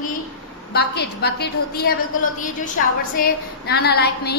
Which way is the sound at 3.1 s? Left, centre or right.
Left.